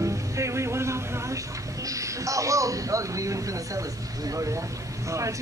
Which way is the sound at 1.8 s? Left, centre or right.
Right.